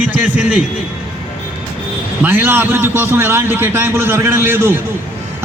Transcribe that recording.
తగ్గించేసింది. మహిళా అభివృద్ధి కోసం ఎలాంటి కేటాయింపులు జరగడం లేదు.